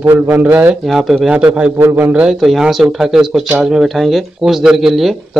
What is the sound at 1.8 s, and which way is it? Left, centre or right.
Speech, right.